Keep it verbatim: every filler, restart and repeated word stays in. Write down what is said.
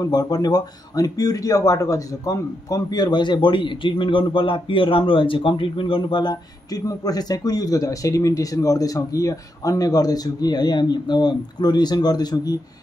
पनि भर पर्ने भयो। अनि purity of water कति छ, कम कम प्योर भए चाहिँ बढी ट्रिटमेन्ट गर्नु पर्ला, प्योर राम्रो भयो भने चाहिँ कम ट्रिटमेन्ट गर्नु पर्ला। ट्रिटमेन्ट प्रोसेस चाहिँ कुन युज गर्छ, सेडिमेन्टेसन गर्दैछौँ कि अन्य गर्दैछौँ कि है, हामी अब क्लोरिनेसन गर्दैछौँ कि।